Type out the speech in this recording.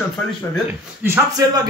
Schon völlig verwirrt. Ich habe selber